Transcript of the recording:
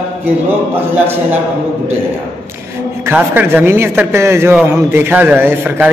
के लोग 5,000 6,000 हम लोग जुटे हैं यहाँ। खासकर ज़मीनी स्तर पे जो हम देखा जाए सरकारी।